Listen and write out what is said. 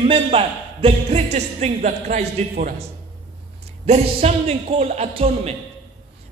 Remember the greatest thing that Christ did for us. There is something called atonement.